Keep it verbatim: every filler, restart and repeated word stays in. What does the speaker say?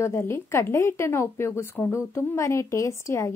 ಕಡಲೆ ಹಿಟ್ಟನ್ನು ಉಪಯೋಗಿಸ್ಕೊಂಡು ತುಂಬಾನೇ ಟೇಸ್ಟಿಯಾಗಿ.